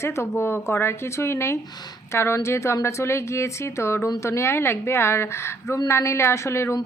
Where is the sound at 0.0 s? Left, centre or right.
Left.